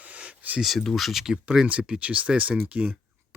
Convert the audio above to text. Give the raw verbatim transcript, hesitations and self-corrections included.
Всі сідушечки, в принципі, чистесенькі.